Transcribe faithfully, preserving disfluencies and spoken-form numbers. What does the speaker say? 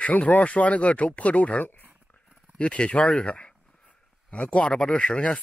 绳头上拴那个轴破轴绳，一个铁圈就是，啊，挂着把这个绳先。